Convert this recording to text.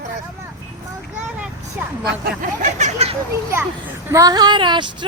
Maharashtra.